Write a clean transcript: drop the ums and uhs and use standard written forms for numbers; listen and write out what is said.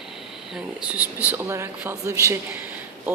Yani süs püs olarak fazla bir şey.